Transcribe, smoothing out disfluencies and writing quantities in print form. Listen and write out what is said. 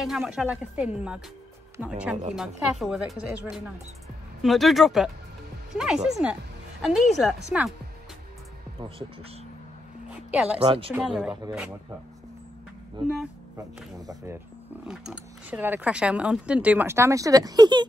How much I like a thin mug, not a chunky mug. Careful with it because it is really nice. I'm like, don't drop it. It's nice, isn't it? And these, look, smell. Oh, citrus. Yeah, like citronella. On the back of the head, my cut. No. No. Branch on the back of the head. Oh, should have had a crash helmet on. Didn't do much damage, did it?